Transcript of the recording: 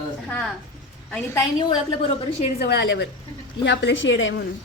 हा, आणि ताईने ओळखलं बरोबर शेड जवळ आल्यावर की हे आपलं शेड आहे म्हणून.